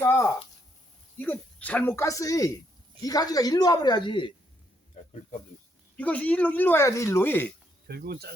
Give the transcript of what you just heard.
이거 잘못 깠어. 이 가지가 일로 와버려야지. 그렇게 하면 이것이 일로 와야지, 일로. 결국은.